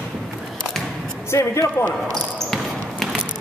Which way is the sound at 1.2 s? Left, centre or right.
Left.